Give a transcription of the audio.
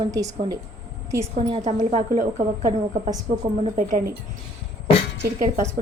తీసుకోండి. తీసుకొని ఆ తమలపాకులో ఒక వక్కను, ఒక పసుపు కొమ్మును పెట్టండి. చిటికెడు పసుపు.